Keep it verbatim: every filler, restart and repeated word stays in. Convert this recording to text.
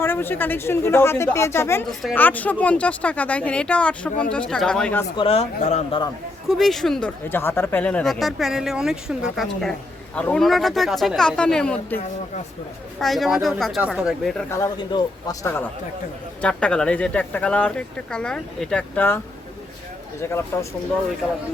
ঘরে বসে কালেকশনগুলো হাতে এটাও কিন্তু পেয়ে যাবেন আটশো পঞ্চাশ টাকা। দেখেন, এটাও আটশো পঞ্চাশ টাকা। জামাই কাজ করা, দাঁড়ান দাঁড়ান। খুবই সুন্দর। এই যে হাতার প্যানেলে দেখেন, হাতার প্যানেলে অনেক সুন্দর কাজ করা। আর ওড়নাটা থাকছে কাতানের মধ্যে, পায়জামাতেও কাজ করা। কাজ করা থাকবে। এটার কালারও কিন্তু পাঁচটা কালার, চারটা কালার। এই যে এটা একটা কালার, এটা একটা কালার, এটা একটা, এই যে কালারটাও সুন্দর, ওই কালার।